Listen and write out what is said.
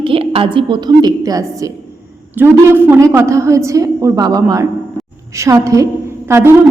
আজই প্রথম দেখতে আসছে। যদিও ফোনে কথা হয়েছে ওর বাবা মার সাথে, তাদেরও।